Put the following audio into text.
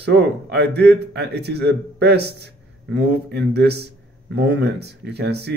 So I did, and it is a best move in this moment. You can see.